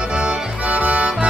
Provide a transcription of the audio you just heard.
(no speech)